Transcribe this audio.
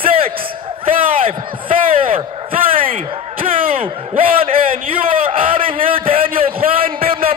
6, 5, 4, 3, 2, 1, and you are out of here, Daniel Klein, bib number.